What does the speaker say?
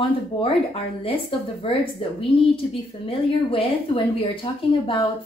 On the board are list of the verbs that we need to be familiar with when we are talking about